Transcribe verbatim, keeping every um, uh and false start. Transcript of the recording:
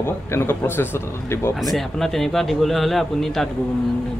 তেনেকুৱা প্ৰচেছ দিব আপুনি? আছে। আপোনাৰ তেনেকুৱা দিবলৈ হ'লে আপুনি তাত।